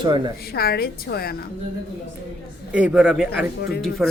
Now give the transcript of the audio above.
6 আনা। 6.5 আনা। এইবার আমি আরেকটু ডিফারেন্স।